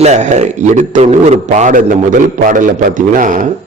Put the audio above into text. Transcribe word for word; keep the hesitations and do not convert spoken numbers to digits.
எடுத்தோடனே ஒரு பாடல், இந்த முதல் பாடலில் பார்த்தீங்கன்னா.